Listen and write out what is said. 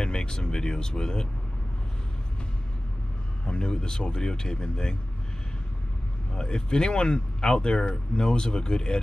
And make some videos with it. I'm new at this whole videotaping thing. If anyone out there knows of a good